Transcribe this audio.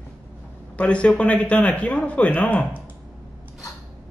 Apareceu conectando aqui, mas não foi não, ó.